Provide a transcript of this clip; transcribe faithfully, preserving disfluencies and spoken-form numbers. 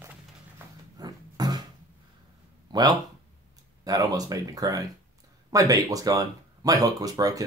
Well, that almost made me cry. My bait was gone. My hook was broken.